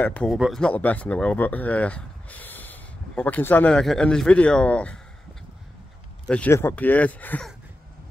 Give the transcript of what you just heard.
Pool, but it's not the best in the world, but yeah. Hope I can stand there and I can end this video. There's Jeff up here.